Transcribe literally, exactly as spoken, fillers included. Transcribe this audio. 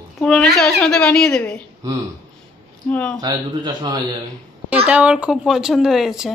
পুরোনো চশমাতে বানিয়ে দেবে। হুম, তাহলে দুটো চশমা হয়ে যাবে। এটা ওর খুব পছন্দ হয়েছে।